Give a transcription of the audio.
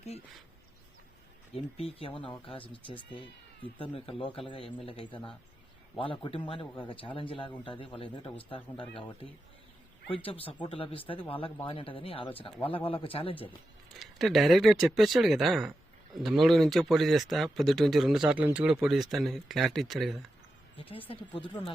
ఎంపీకి ఏమైనా అవకాశం ఇచ్చేస్తే ఇతను ఇక్కడ లోకల్గా ఎమ్మెల్యేకి అయితేనా వాళ్ళ కుటుంబానికి ఒక ఛాలెంజ్ లాగా ఉంటుంది. వాళ్ళు ఎందుకంటే ఉత్సాహంగా ఉంటారు కాబట్టి కొంచెం సపోర్ట్ లభిస్తుంది, వాళ్ళకి బాగానే ఉంటుందని ఆలోచన, వాళ్ళకు ఛాలెంజ్ అది. అంటే డైరెక్ట్గా చెప్పేశాడు కదా, జమ్మలమడుగు నుంచే పోటీ చేస్తా, పొద్దుటి నుంచి రెండు సార్ల నుంచి కూడా పోటీ చేస్తానని క్లారిటీ ఇచ్చాడు కదా. ఎట్లయితే పొద్దులో.